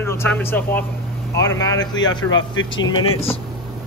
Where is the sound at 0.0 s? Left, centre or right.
Centre.